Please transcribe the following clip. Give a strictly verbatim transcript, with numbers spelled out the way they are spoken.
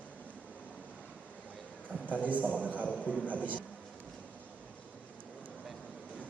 ครับท่านที่สองนะครับ คุณอภิช